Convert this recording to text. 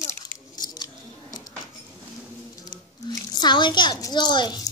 6 cái kẹo rồi.